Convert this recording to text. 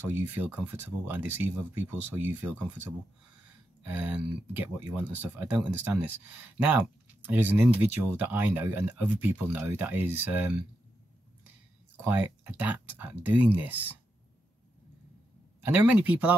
So you feel comfortable and deceive other people so you feel comfortable and get what you want and stuff. I don't understand this. Now, there's an individual that I know and other people know that is quite adept at doing this. And there are many people out